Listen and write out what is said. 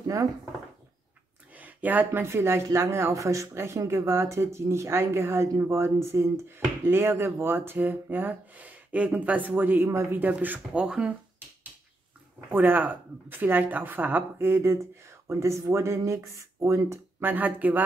Ne? Hier hat man vielleicht lange auf Versprechen gewartet, die nicht eingehalten worden sind. Leere Worte, ja. Irgendwas wurde immer wieder besprochen oder vielleicht auch verabredet und es wurde nichts und man hat gewartet.